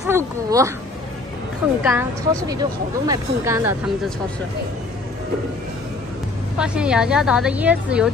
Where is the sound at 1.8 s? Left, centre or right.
Centre.